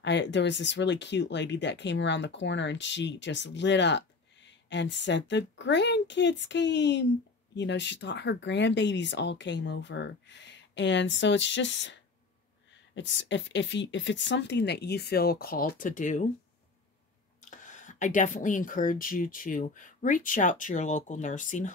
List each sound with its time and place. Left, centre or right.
0.0 s speech: left
17.4 s speech: left